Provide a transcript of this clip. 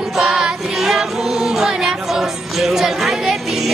Patria mumă ne-a fost cel mai de.